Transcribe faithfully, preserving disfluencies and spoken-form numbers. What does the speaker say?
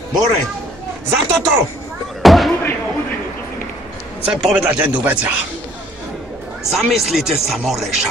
More, za toto! Chcem povedať jednu vec. Zamyslite sa, more.